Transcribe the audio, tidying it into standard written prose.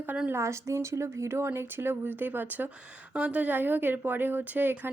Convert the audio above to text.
কারণ লাস্ট দিন ছিল, ভিড়ও অনেক ছিল, বুঝতেই পারছো। তো যাই হোক, এরপরে হচ্ছে এখানে।